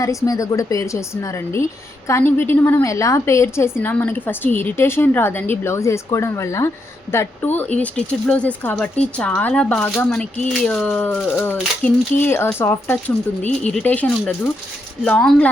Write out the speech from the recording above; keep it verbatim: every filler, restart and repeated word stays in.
శారీస్ మీద కూడా పేర్ చేస్తున్నారండి. కానీ వీటిని మనం ఎలా పేర్ చేసినా మనకి ఫస్ట్ ఇరిటేషన్ రాదండి బ్లౌజ్ వేసుకోవడం వల్ల. That two ఇవి స్టిచ్డ్ బ్లౌజెస్ కాబట్టి చాలా బాగా మనకి స్కిన్కి సాఫ్ట్ టచ్ ఉంటుంది, ఇరిటేషన్ ఉండదు, లాంగ్.